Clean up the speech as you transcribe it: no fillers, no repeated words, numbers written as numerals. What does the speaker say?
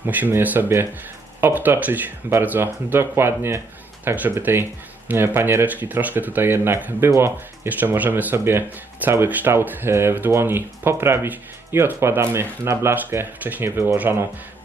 Musimy je sobie obtoczyć bardzo dokładnie, tak żeby tej paniereczki troszkę tutaj jednak było. Jeszcze możemy sobie cały kształt w dłoni poprawić i odkładamy na blaszkę wcześniej wyłożoną.